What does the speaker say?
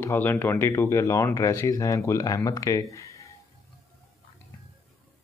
2022 के lawn dresses हैं गुल अहमद के।